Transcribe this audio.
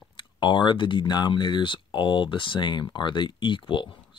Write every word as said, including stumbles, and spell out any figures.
Are the denominators all the same? Are they equal?